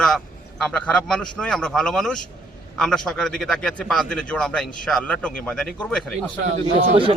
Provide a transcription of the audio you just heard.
আমরা খারাপ মানুষ নই, আমরা ভালো মানুষ। আমরা সরকারের দিকে তাকিয়ে আছি। 5 দিনের জোড় আমরা ইনশাআল্লাহ টঙ্গী ময়দানে করবো এখানে।